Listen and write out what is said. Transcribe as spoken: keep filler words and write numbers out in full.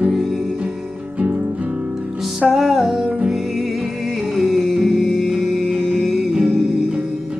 Sorry.